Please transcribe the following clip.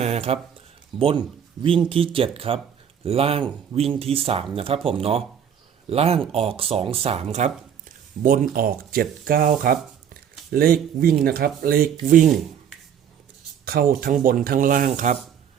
ครับ บนวิ่งที่ 7 ครับ ล่างวิ่งที่ 3 นะครับผมเนาะ ล่างออก 2 3 ครับ บนออก 7 9 ครับ เลขวิ่งนะครับ เลขวิ่ง เข้าทั้งบนทั้งล่างครับ